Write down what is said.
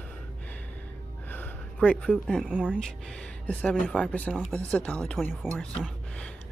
Grapefruit and orange is 75% off, but it's $1.24, so.